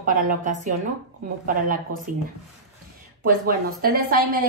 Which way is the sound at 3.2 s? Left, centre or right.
Right.